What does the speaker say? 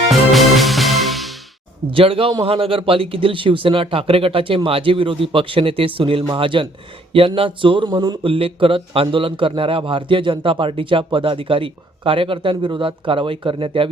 जळगाव महानगरपालिकेतील शिवसेना ठाकरे गटाचे माजी विरोधी पक्षनेते सुनील महाजन यांना चोर म्हणून उल्लेख करत आंदोलन करणाऱ्या भारतीय जनता पार्टीच्या पदाधिकारी कार्यकर्त्यांविरोधात कारवाई करण्यात यावी.